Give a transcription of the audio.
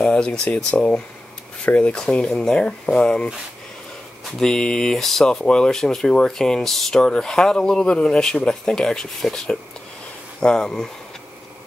As you can see, it's all fairly clean in there. The self-oiler seems to be working. Starter had a little bit of an issue, but I think I actually fixed it.